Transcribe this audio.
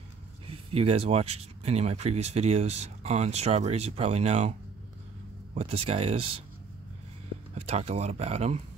If you guys watched any of my previous videos on strawberries, you probably know what this guy is. I've talked a lot about him.